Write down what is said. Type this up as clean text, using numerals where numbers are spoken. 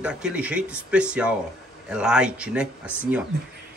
Daquele jeito especial, ó. É light, né? Assim, ó.